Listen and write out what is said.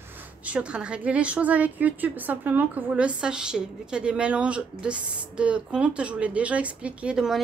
Je suis en train de régler les choses avec YouTube, simplement que vous le sachiez. Vu qu'il y a des mélanges de comptes, je vous l'ai déjà expliqué, de